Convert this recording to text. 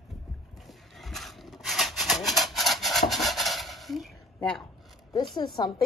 Now, this is something.